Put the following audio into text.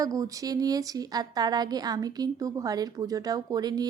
গুছিয়ে নিয়েছি, আর তার আগে আমি কিন্তু ঘরের পুজোটাও করে নিয়ে।